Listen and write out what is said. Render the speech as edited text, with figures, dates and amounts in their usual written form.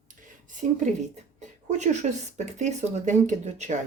Всім привіт! Хочу щось спекти солоденьке до чаю.